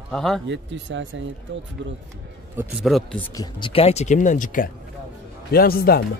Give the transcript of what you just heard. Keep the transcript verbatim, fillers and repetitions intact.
Aha. Yetti yuz sakson yetti o'ttiz bir o'ttiz. O'ttiz bir o'ttiz ikki. Jikaychi kimdan jika? Bu ham sizdanmi?